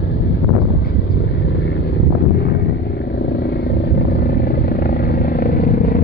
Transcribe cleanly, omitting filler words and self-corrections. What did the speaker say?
(no speech)